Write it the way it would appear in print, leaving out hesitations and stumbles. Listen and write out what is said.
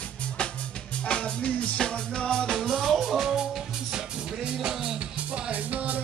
At least you're not alone, separated by another.